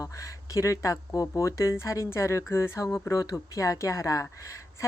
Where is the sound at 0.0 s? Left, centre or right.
Left.